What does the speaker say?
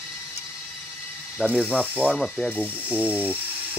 Da mesma forma, pego o